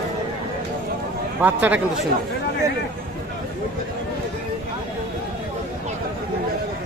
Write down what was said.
বাচ্চাটা কিন্তু সুন্দর।